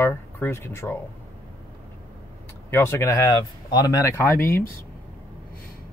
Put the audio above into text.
Cruise control. You're also going to have automatic high beams.